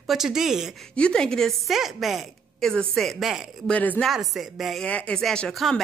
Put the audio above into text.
But you did. You think this setback is a setback, but it's not a setback. It's actually a comeback.